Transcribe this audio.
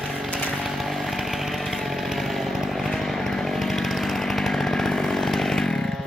(no speech)